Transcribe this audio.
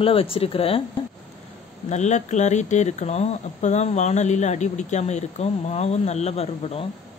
வச்சிருக்கிறேன். நல்லா கிளறிட்டே இருக்கணும். அப்போ தான் வாணலியில் அடி பிடிக்காமல் இருக்கும், மாவும் நல்லா வறுபடும்.